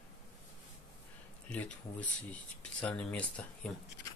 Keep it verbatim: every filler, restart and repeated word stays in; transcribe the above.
Летом высадить специальное место им.